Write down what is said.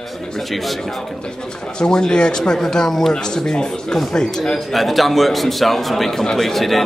reduced significantly. So when do you expect the dam works to be complete? The dam works themselves will be completed in